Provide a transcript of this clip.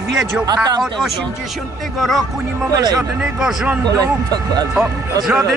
Wiedzioł, a ôd 80. roku niy mōmy żŏdnego rzōndu. Dokładnie.